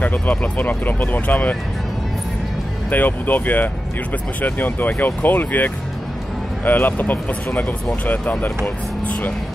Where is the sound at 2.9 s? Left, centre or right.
Left.